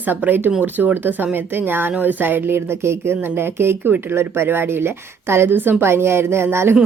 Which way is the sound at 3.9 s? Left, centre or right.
Right.